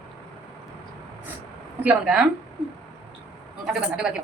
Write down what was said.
கீழே வாங்க. அப்படியே உட்காருங்க, அப்படியே உட்காருங்க.